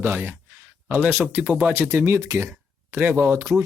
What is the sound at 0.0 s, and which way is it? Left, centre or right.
Speech, right.